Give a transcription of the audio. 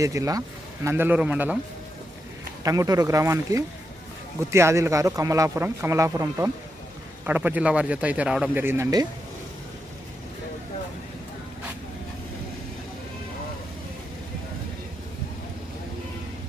జిల్లా నందలూరు మండలం టంగుటూరు గ్రామానికి గుత్తి ఆదిల్ గారు, కమలాపురం టౌన్, కడప జిల్లా వారి జత అయితే రావడం జరిగిందండి.